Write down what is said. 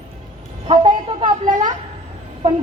खाता येतो का आपल्याला? पण.